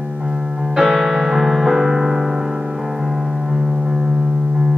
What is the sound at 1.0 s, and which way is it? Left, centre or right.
Music, centre.